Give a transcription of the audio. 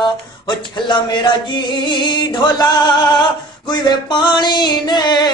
او چھلا میرا جی ڈھولا، کوئی وے پانی نے۔